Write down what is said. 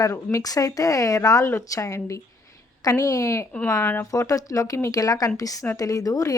Mix అయితే రాళ్ళు వచ్చాయండి. కానీ ఫోటోలోకి మీకు ఎలా కనిపిస్తుందో తెలియదు.